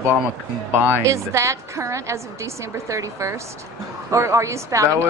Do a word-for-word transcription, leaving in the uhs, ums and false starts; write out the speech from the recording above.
Obama combined. Is that current as of December thirty-first? Or are you spouting?